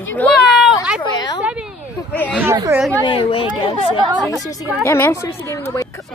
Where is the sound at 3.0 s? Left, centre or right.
Left.